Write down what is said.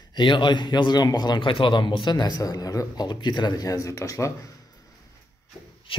Agar yozilgan bahodan qaytariladigan bo'lsa, narsalarni olib ketiladi ekan, aziz yurtdoshlar.